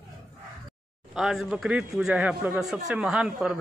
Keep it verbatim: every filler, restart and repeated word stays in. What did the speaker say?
आज बकरीद पूजा है आप लोग का सबसे महान पर्व।